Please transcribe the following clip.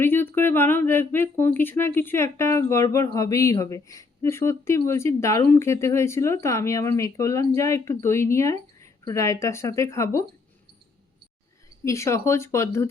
জুত করে বানাও, দেখবে কোন কিছু না কিছু একটা গড়বড় হবেই হবে। কিন্তু সত্যি বলছি দারুণ খেতে হয়েছিল। তো আমি আমার মেয়েকে বললাম, যা একটু দই নিয়ে আয়, একটু রায়তার সাথে খাবো। এই সহজ পদ্ধতি।